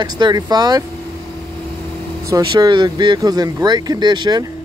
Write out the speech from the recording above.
X35. So I'll show you the vehicle's in great condition.